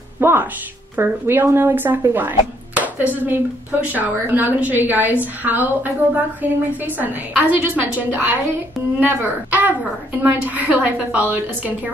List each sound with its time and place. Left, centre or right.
0.2 s a woman's voice: right